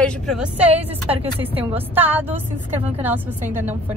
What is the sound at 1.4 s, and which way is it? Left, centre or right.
A woman's voice, centre.